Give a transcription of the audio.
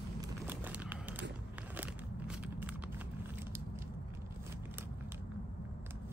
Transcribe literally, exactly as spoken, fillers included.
(no speech)